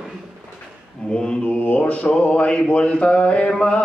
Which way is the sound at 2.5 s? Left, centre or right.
Left.